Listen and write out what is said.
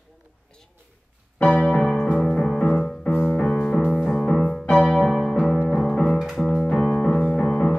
(no speech)